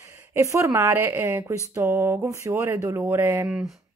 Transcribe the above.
e formare questo gonfiore e dolore.